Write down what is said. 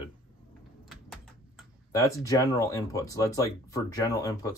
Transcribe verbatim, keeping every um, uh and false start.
That's general input. So that's like for general inputs.